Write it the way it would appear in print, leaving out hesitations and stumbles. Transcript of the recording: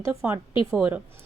44.